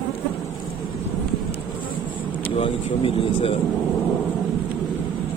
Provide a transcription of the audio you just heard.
이왕이 교미를 해서.